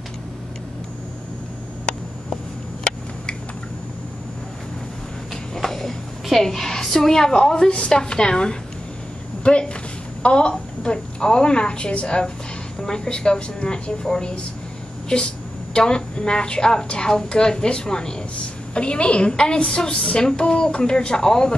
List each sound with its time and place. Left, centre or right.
5.3 s a woman's voice: centre; by 12.2 s left
12.8 s a woman's voice: centre
15.1 s a woman's voice: centre
18.8 s a woman's voice: left